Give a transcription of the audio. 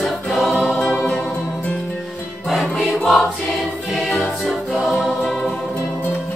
Of gold, when we walked in fields of gold.